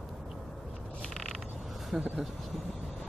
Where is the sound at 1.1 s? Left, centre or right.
Centre.